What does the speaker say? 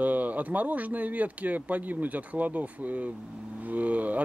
Отмороженные ветки погибнуть от холодов.